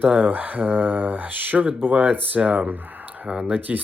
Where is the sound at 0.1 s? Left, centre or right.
Right.